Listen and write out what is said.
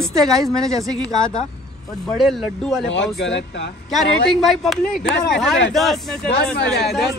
थे गाइस, मैंने जैसे कि कहा था, और बड़े लड्डू वाले पाउच थे। बहुत गलत था। क्या रेटिंग भाई पब्लिक? 10 में से 10। बहुत मजा आया, 10।